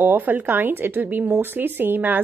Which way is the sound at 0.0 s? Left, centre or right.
Right.